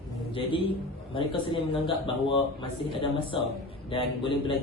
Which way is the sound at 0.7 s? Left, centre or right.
Centre.